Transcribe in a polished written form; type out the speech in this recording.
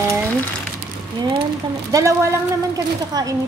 Yan, kami. Dalawa lang naman kami kakain.